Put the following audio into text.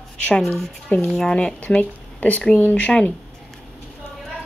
shiny thingy on it to make the screen shiny.